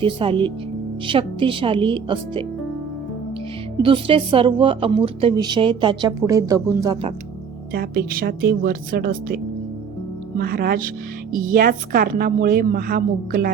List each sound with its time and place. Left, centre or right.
0.0 s a woman's voice: centre
3.8 s a woman's voice: centre
7.7 s a woman's voice: right